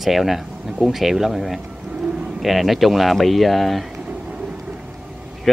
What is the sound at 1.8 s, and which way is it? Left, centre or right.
Bird, centre.